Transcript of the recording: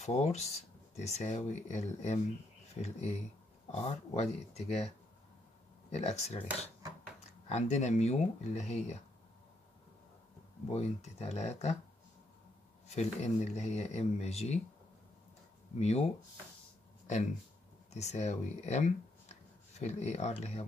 Force تساوي ال M في ال AR، وادي اتجاه ال acceleration. عندنا mu اللي هي 0.3 في ال N اللي هي mg، mu N تساوي M في ال AR اللي هي.